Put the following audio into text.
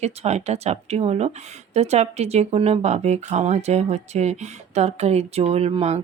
6টা চাপটি হলো। তো চাপটি যে কোনোভাবে খাওয়া যায়, হচ্ছে তরকারির ঝোল, মাংস।